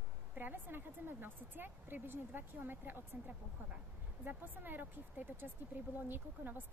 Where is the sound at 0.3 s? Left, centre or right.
Right.